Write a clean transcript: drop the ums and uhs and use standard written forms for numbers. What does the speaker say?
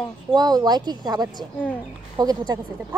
오아후 와이키키 가봤지? 응. 거기 도착했을 때.